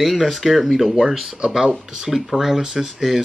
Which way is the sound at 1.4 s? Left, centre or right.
Centre.